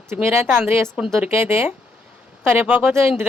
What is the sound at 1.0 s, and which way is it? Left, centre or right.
Speech, right.